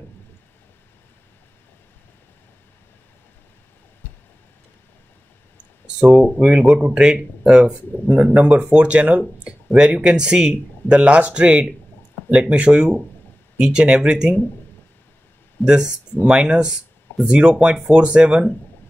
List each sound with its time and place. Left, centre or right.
5.9 s speech: centre
15.6 s speech: centre